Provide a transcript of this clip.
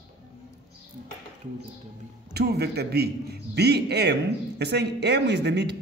2 vector B. 2 vector B. BM, they're saying M is the